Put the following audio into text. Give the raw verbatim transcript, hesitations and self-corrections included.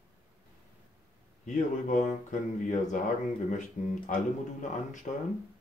Hierüber können wir sagen, wir möchten alle Module ansteuern.